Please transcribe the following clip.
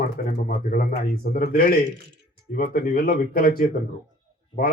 ಮಾಡ್ತಾನೆ ಎಂಬ ಮಾತುಗಳನ್ನ ಈ ಸಂದರ್ಭದಲ್ಲಿ ಹೇಳಿ, ಇವತ್ತು ನೀವೆಲ್ಲ ವಿಕಲಚೇತನರು. ಬಹಳ.